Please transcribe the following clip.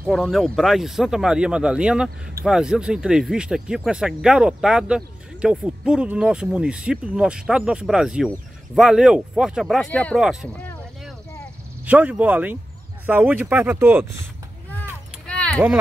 Coronel Braz de Santa Maria Madalena, fazendo essa entrevista aqui com essa garotada que é o futuro do nosso município, do nosso estado, do nosso Brasil. Valeu, forte abraço, até a próxima. Valeu. Show de bola, hein? Saúde e paz para todos. Obrigado. Vamos lá.